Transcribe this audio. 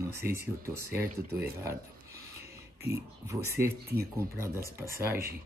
Não sei se eu estou certo ou estou errado, que você tinha comprado as passagens.